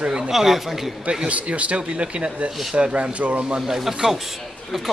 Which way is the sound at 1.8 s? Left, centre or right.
Right.